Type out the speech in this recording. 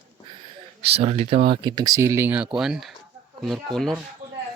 So dito makakita sili nga kuan, color color.